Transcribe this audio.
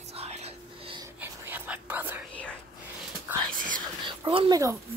Side. And we have my brother here. Guys, we're gonna make a